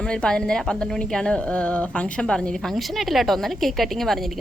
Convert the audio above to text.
നമ്മളൊരു 11:30 12 മണിക്കാണ് ഫംഗ്ഷൻ പറഞ്ഞിരിക്കുന്നത്. ഫംഗ്ഷനായിട്ടില്ല കേട്ടോ, എന്നാലും കേക്ക് കട്ടിങ് പറഞ്ഞിരിക്കുന്നത്.